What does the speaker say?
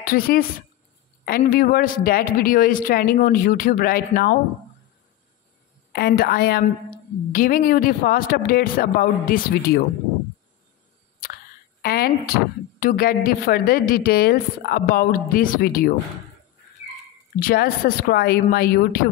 Actresses and viewers, that video is trending on YouTube right now, and I am giving you the fast updates about this video. And to get the further details about this video, just subscribe my YouTube.